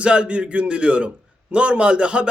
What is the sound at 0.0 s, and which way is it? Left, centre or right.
A man's voice, right.